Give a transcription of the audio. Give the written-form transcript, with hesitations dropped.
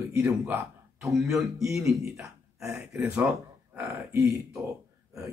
이름과 동명이인입니다. 그래서 이 또.